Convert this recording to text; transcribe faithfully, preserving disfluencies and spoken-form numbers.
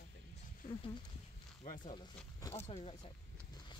Things. Mm-hmm. Right side or left side? Oh, sorry, right side.